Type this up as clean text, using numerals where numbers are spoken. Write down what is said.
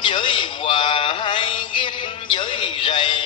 Với hòa hay ghét với rầy.